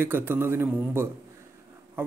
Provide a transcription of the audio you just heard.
എത്തുന്നതിന് മുമ്പ്.